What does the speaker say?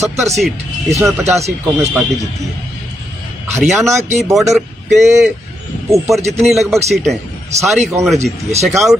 70 seat, इसमें 50 seat Congress party जीती है। हरियाणा की बॉर्डर के ऊपर जितनी लगभग सीटें सारी कांग्रेस जीती है। शेखावटी।